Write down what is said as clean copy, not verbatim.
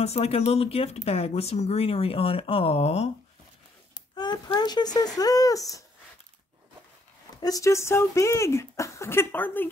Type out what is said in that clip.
It's like a little gift bag with some greenery on it. Oh, how precious is this? It's just so big. I can hardly